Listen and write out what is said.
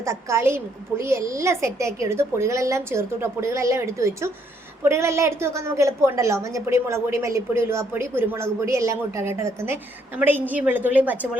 തക്കാളിയും പുളിയും എല്ലാം സെറ്റാക്കി എടുത്തു. പൊടികളെല്ലാം ചേർത്തു കേട്ടോ. പൊടികളെല്ലാം എടുത്തു വെച്ചു. പൊടികളെല്ലാം എടുത്തു വെക്കാൻ നമുക്ക് എളുപ്പമുണ്ടല്ലോ. മഞ്ഞപ്പൊടി, മുളക് പൊടി, മല്ലിപ്പൊടി, ഉലുവാപ്പൊടി, കുരുമുളക് പൊടി എല്ലാം കൂട്ടാണ് കേട്ടോ വെക്കുന്നത്. നമ്മുടെ ഇഞ്ചിയും വെളുത്തുള്ളിയും പച്ചമുളകും.